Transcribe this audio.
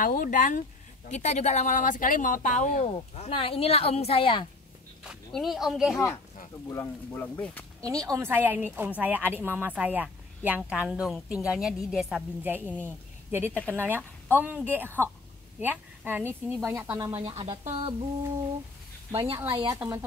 Tahu dan kita juga lama-lama sekali mau tahu. Nah, inilah om saya. Ini Om Geho. Bulang B. Ini om saya, adik mama saya yang kandung, tinggalnya di Desa Binjai ini. Jadi terkenalnya Om Geho, ya. Nah, ini sini banyak tanamannya, ada tebu, banyak lah ya teman-teman.